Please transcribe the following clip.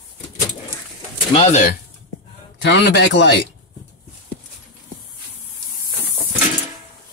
Mother, turn on the back light.